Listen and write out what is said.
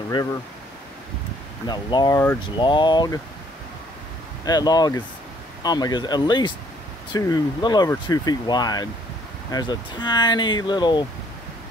The river, and that large log. That log is, oh my goodness, at least a little over 2 feet wide. There's a tiny little